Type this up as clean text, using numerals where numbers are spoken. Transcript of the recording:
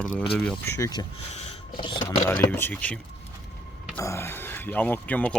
Öyle bir yapışıyor ki. Sandalyeyi bir çekeyim. Ah, yamuk yumuk.